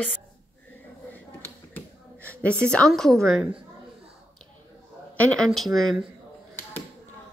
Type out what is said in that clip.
This is Uncle room and Auntie room.